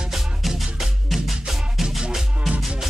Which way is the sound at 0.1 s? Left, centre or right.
Centre.